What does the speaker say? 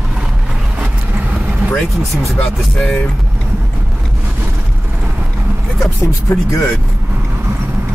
Braking seems about the same. Pickup seems pretty good.